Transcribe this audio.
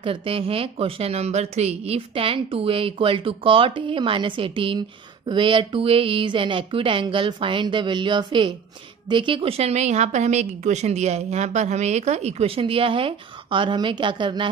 करते हैं question number 3। If tan 2a equal to cot a minus 18 where 2a is an acute angle, find the value of a। देखिए question में यहाँ पर हमें एक इक्वेशन दिया है, यहाँ पर हमें एक इक्वेशन दिया है और हमें क्या करना।